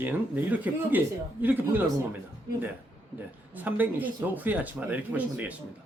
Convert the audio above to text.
네, 이렇게 폭이 이거 보세요. 이렇게 폭이 넓은 겁니다. 네, 네. 360도 후에 아침마다 이렇게 보시면 되겠습니다.